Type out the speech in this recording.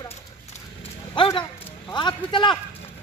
उठा, हाथ में चला।